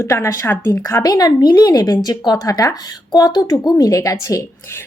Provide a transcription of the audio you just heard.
টানা 7 দিন খাবেন আর মিলিয়ে নেবেন যে কথাটা কতটুকু মিলে গেছে।